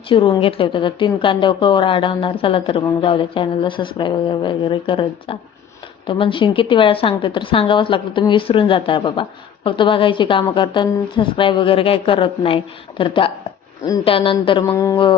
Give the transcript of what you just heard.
चिरून घेतले होते. तर तीन कांद्यावर कवर अडवणार. चला तर मग जाऊ द्या, चॅनलला सबस्क्राईब वगैरे वगैरे करत जा. तर म्हणशील किती वेळा सांगते, तर सांगावंच लागतं, तुम्ही विसरून जाता बाबा. फक्त बघायची कामं करता आणि सबस्क्राईब वगैरे काही करत नाही. तर त्यानंतर मग.